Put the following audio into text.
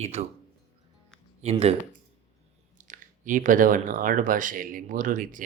ಇದು, ಇಂದು. ಈ ಪದವನ್ನು ಆಡುಭಾಷೆಯಲ್ಲಿ ಮೂರು ರೀತಿಯಲ್ಲಿ.